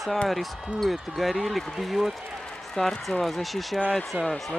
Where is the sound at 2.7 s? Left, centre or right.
Centre.